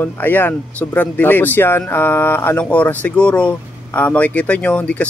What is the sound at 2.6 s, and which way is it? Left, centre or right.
Speech, centre.